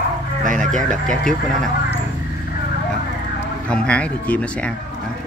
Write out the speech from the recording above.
Đây là trái đợt trái trước của nó nè. Đó. Không hái thì chim nó sẽ ăn. Đó.